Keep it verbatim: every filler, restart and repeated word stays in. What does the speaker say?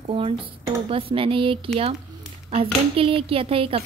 Corns. तो बस मैंने ये किया, हस्बैंड के लिए किया था एक।